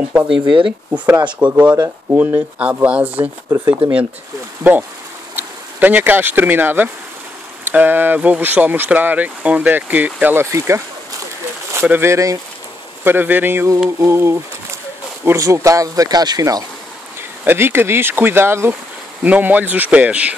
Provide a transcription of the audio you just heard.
Como podem ver, o frasco agora une à base perfeitamente. Bom, tenho a cache terminada. Vou-vos só mostrar onde é que ela fica, para verem o resultado da cache final. A dica diz: cuidado, não molhes os pés.